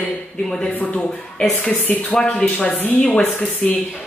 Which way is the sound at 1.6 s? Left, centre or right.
Left.